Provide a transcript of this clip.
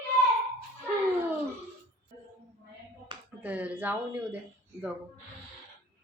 तर जाऊन येऊ द्या, बघू.